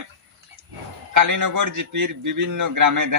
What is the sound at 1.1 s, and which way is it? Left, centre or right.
Speech, right.